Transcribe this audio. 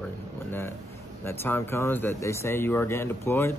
When that time comes that they say you are getting deployed,